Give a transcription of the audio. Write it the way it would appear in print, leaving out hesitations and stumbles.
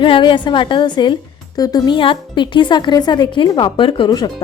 विरघळावे असं वाटत असेल तर तुम्ही यात पिठी साखरेचा देखील वापर करू शकता.